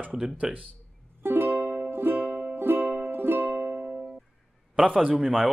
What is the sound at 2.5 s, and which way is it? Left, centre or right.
Music, right.